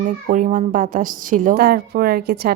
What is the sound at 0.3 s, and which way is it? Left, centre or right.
A woman's voice, right.